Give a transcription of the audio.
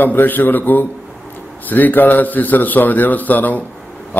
ప్రేక్షకులకు శ్రీకాళహస్తీశ్వర స్వామి దేవస్థానం.